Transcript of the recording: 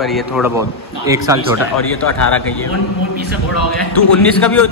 पर ये थोड़ा बहुत 1 साल छोटा, और ये तो 18 का ही है। मोहन 20 का घोड़ा हो गया। तू 19 का भी हो।